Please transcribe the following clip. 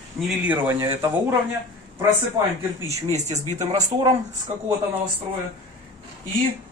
Нивелирование этого уровня. Просыпаем кирпич вместе с битым раствором с какого-то новостроя. И